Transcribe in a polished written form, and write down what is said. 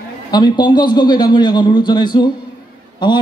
আমি পংকজ গগৈ ডাঙৰীয়াক অনুৰোধ জনাইছোঁ। আমাৰ।